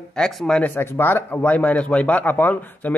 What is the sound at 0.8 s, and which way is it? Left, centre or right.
Speech, left.